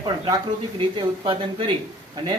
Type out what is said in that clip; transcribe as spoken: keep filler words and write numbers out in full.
પણ પ્રાકૃતિક રીતે ઉત્પાદન કરી અને.